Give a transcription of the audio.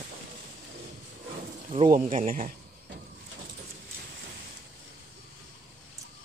รวมกันนะคะ